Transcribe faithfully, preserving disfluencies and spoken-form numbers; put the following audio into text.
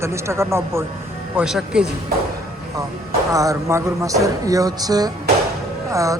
পঁয়তাল্লিশ টাকা নব্বই পয়সা কেজি। আর মাগুর মাছের ইয়ে হচ্ছে।